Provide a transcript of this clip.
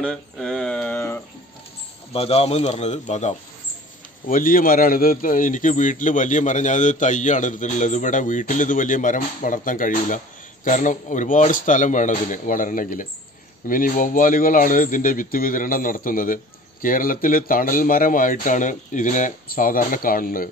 ബദാം എന്ന് പറഞ്ഞത് ബദാം വലിയ മരമാണിത്. എനിക്ക് വീട്ടിൽ വലിയ മരം, ഞാനത് തയ്യാണ് എടുത്തിട്ടുള്ളത്. ഇവിടെ വീട്ടിലിത് വലിയ മരം വളർത്താൻ കഴിയില്ല, കാരണം ഒരുപാട് സ്ഥലം വേണം ഇതിന് വളരണമെങ്കിൽ. ഇനി വവ്വാലുകളാണ് ഇതിന്റെ വിത്ത് വിതരണം നടത്തുന്നത്. കേരളത്തിൽ തണൽ മരമായിട്ടാണ് ഇതിനെ സാധാരണ കാണുന്നത്.